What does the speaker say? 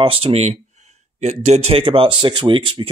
To me. It did take about 6 weeks because